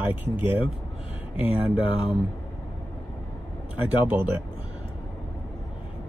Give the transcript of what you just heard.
I can give. And I doubled it.